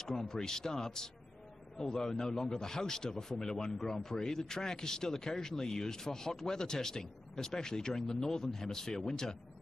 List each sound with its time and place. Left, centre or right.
0.2 s speech: centre